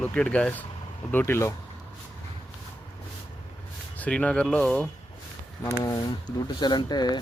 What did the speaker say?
Look it guys, డ్యూటీలో శ్రీనగర్లో మనం duty చేయాలంటే.